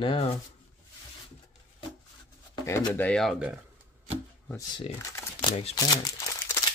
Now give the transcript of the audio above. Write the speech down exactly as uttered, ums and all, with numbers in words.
Now, and the Dialga. Let's see. Next pack.